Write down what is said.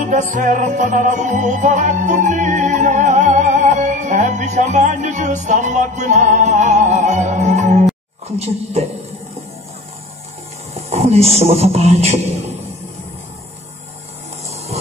Deserta dalla bufala e tunnina, e di champagne ci sta l'acqua in mare. Concettè, vulessimo fa' pace.